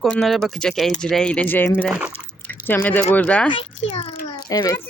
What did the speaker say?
Onlara bakacak Ecre ile Cemre. Cemre de burada. Evet.